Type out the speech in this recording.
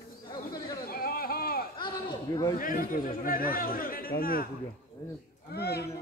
ভাই কি করে? কাজে আছে।